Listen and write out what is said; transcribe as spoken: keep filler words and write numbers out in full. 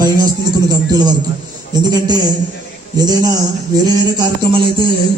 భయం వేస్తుంది కొన్ని కమిటీల వారికి. ఎందుకంటే ఏదైనా వేరే వేరే కార్యక్రమాలు అయితే.